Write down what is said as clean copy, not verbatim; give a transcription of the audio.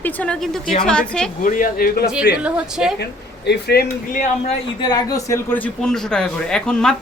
পিছনেও কিন্তু কিছু আছে। ঘড়ি, এগুলো যেগুলো হচ্ছে দেখেন, এই ফ্রেমগুলি আমরা ঈদের আগেও সেল করেছি 1500 টাকা করে, এখন মাত্র।